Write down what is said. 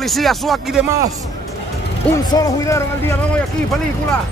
Policía, SWAT y demás. Un solo juidero en el día de hoy aquí, película.